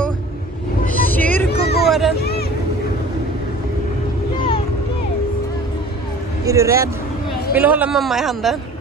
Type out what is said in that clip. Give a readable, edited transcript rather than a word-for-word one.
Kyrkogården. Är du rädd? Vill du hålla mamma i handen?